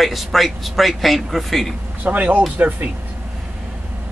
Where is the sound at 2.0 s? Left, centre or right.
Right.